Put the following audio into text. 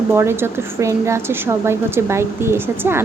বরের যত ফ্রেন্ডরা আছে সবাই হচ্ছে বাইক দিয়ে এসেছে।